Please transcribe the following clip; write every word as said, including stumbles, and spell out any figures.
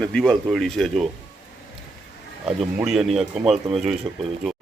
દિવાલ તોડી છે. જો, આ જો મૂળિયાની આ કમાલ તમે જોઈ શકો છો. જો.